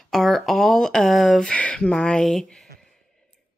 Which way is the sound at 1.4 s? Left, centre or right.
Left.